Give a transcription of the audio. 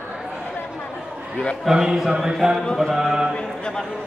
Kami sampaikan kepada.